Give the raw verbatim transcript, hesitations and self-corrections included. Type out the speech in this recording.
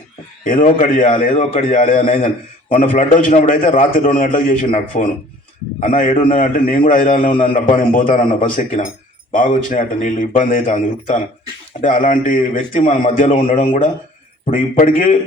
ఏదో ఒకటి చేయాలి, ఏదో ఒకటి చేయాలి అని అయిందని. మొన్న ఫ్లడ్ వచ్చినప్పుడు అయితే రాత్రి రెండు గంటలకు చేసిండు నాకు ఫోను. అన్న ఏడున్నా అంటే నేను కూడా హైదరాబాద్లో ఉన్నాను అబ్బా, నేను పోతానన్న, బస్సు ఎక్కిన, బాగా వచ్చినాయట నీళ్ళు, ఇబ్బంది అవుతుంది, ఉరుకుతాను అంటే. అలాంటి వ్యక్తి మన మధ్యలో ఉండడం కూడా ఇప్పుడు ఇప్పటికీ.